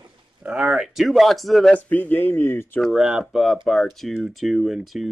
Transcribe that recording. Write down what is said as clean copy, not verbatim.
All right, 2 boxes of SP Game Use to wrap up our 2, 2, and 2